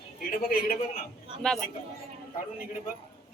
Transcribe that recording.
इकडे बघ, इकडे बघ ना. बाबा. काढून इकडे बघ.